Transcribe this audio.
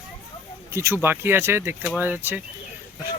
কিছু বাকি আছে দেখতে পাওয়া যাচ্ছে।